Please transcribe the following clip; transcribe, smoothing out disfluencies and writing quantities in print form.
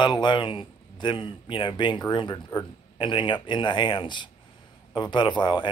Let alone them, you know, being groomed or ending up in the hands of a pedophile.